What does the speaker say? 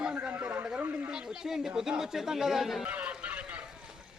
మనకు అంతే 2 గంటలు ఉంటుంది. వచ్చేయండి, పొద్దున్న వచ్చేద్దాం కదా.